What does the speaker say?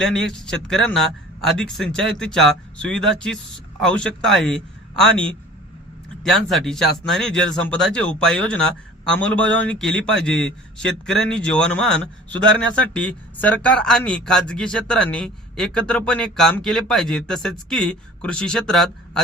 शेतकऱ्यांना अधिक सिंचाईच्या सुविधाची आवश्यकता आहे आणि त्यांसाठी शासनाने जलसंपदाचे उपाययोजना अंमलबजावणी केली पाहिजे. शेतकऱ्यांनी जीवनमान सुधारण्यासाठी सरकार आणि खाजगी क्षेत्रांनी एकत्रपणे काम केले पाहिजे. तसेच की कृषी क्षेत्रात.